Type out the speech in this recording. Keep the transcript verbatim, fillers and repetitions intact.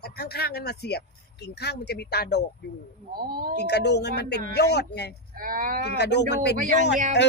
ข้างๆนั้นมาเสียบ กิ่งข้างมันจะมีตาดอกอยู่ กิ่งกระโดงนั้นมันเป็นยอดไง กิ่งกระโดงมันเป็นยอดเอ